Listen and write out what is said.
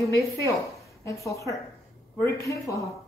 You may feel like for her, very painful, huh?